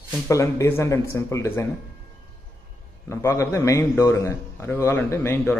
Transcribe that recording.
Simple and decent and simple design. நம்ம பார்க்குறது main டோருங்க. 60 call and main door.